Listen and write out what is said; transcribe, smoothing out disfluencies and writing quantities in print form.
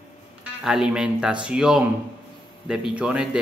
Alimentación de pichones de